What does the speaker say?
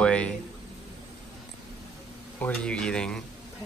What are you eating?